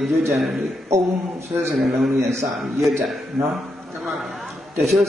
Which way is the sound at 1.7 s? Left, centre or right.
Centre.